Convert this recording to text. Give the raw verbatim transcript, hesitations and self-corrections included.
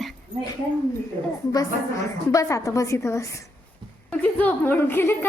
बस बस आता, बस इथं बस. तुझी झोप म्हणून गेली.